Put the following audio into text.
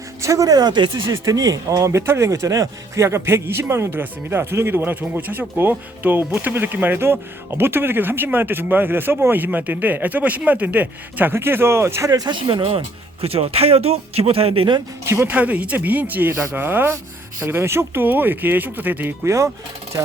최근에 나왔던 S 시스템이 메탈로 된 거 있잖아요. 그게 약간 120만 원 들어갔습니다. 조종기도 워낙 좋은 걸 차셨고, 또 모터 변속기만 해도 모터 변속기도 30만 원대 중반, 그다음 서보만 20만 원대인데, 아니, 서보 10만 원대인데, 자, 그렇게 해서 차를 사시면은 그죠. 타이어도 기본 타이어인데는 기본 타이어도 2.2인치에다가 자, 그다음에 쇼크도 이렇게 쇼크도 돼 있고요. 자.